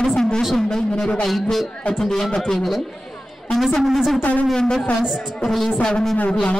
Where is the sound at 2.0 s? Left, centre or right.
Centre.